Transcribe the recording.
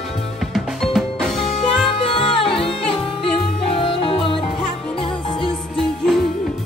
Clap along if you know what happiness is to you.